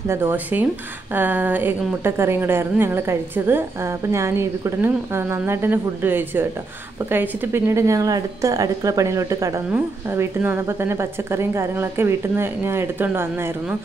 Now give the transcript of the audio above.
ദോശയും മുട്ടക്കറിയും കൂടെ ആയിരുന്നു ഞങ്ങൾ കഴിച്ചത്. അപ്പോൾ ഞാൻ യുവിക്കുട്ടനും നന്നായിട്ട് തന്നെ ഫുഡ് കഴിച്ചു കേട്ടോ. അപ്പോൾ കഴിച്ചിട്ട് പിന്നീട് ഞങ്ങൾ അടുത്ത അടുക്കള പണിയിലോട്ട് കടന്നു. വീട്ടിൽ നിന്ന് വന്നപ്പോൾ തന്നെ പച്ചക്കറിയും കാര്യങ്ങളൊക്കെ വീട്ടിൽ നിന്ന് ഞാൻ എടുത്തുകൊണ്ട് വന്നായിരുന്നു.